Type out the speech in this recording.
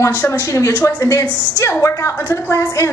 On some machine of your choice and then still work out until the class ends.